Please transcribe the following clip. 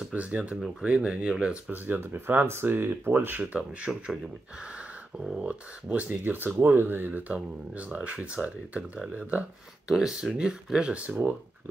Президентами Украины, они являются президентами Франции, Польши, там еще что-нибудь. Вот, Боснии и Герцеговины или там, не знаю, Швейцарии и так далее, да. То есть у них прежде всего,